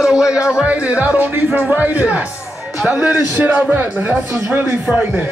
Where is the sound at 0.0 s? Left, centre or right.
Centre.